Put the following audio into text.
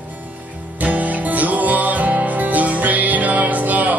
The one the radar's lost.